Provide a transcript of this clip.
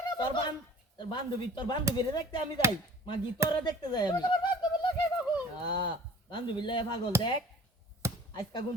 তোর বান্ধবী রে দেখতে আমি যাই, মাগি তোরা দেখতে যাই আমি। বান্ধবীর লাগে পাগল দেখ আজকা।